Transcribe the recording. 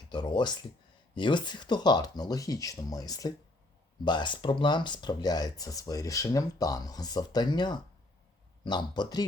І дорослі, і усі, хто гарно логічно мислить, без проблем справляється з вирішенням даного завдання. Нам потрібно